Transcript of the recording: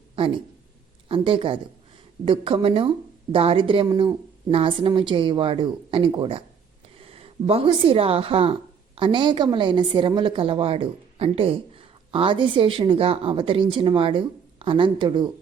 అని. అంతేకాదు, దుఃఖమును దారిద్ర్యమును నాశనము చేయువాడు అని కూడా. బహుశిరాహ అనేకములైన శిరములు కలవాడు అంటే ఆదిశేషునిగా అవతరించినవాడు అనంతుడు.